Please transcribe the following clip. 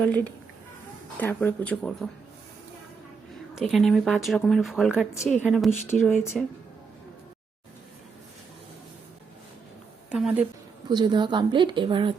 Already, তারপরে পুজো করব। তো এখানে আমি 5 রকমের ফল কাটছি, এখানে মিষ্টি রয়েছে। তো আমাদের পুজো দেওয়া কমপ্লিট। এবার।